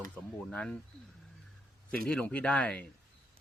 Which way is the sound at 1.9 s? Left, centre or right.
Centre.